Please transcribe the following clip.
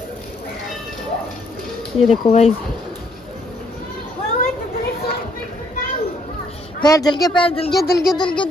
ये देखो गाइस, पैर जल गए, पैर जल गए, जल गए, जल गए।